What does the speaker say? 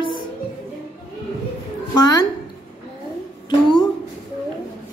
1, 2.